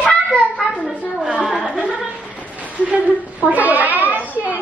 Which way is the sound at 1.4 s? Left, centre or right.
Centre.